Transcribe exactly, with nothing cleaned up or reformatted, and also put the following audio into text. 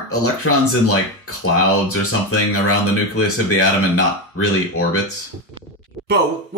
Electrons in like clouds or something around the nucleus of the atom and not really orbits? But